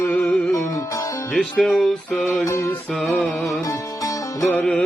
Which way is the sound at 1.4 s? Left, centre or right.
Centre.